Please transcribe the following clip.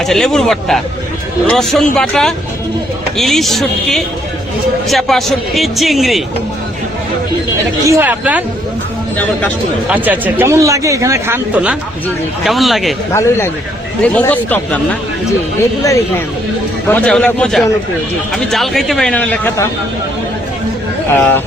আচ্ছা, লেবুর ভর্তা, রসুন বাটা, ইলিশ শুটকি, চাপা শুটকি, চিংড়ি। এটা কি হয় আপনার? আমার কাস্টমার। আচ্ছা আচ্ছা, কেমন লাগে এখানে খান তো না? জি জি। কেমন লাগে? ভালোই লাগে। মুখস্থ আপনার না? জি, রেগুলারই খাই আমি। মজা, অনেক মজা। জনপ্রিয়, জি। আমি জাল খাইতে পারি না, নাহলে খেতাম।